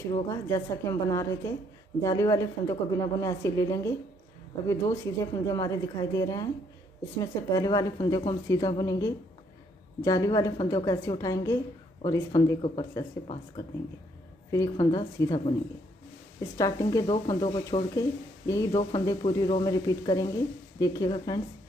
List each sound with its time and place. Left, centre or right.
0.1 s a woman's voice: centre
16.5 s a woman's voice: centre